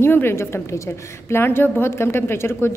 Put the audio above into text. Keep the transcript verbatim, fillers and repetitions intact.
Minimum range of temperature, plant जब बहुत कम temperature को।